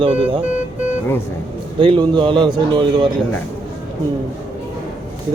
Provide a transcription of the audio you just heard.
வந்துதா? இல்லைங்க சார். ரயில் வந்து அலாரம் சைன் இது வரல. இல்லை. ம்.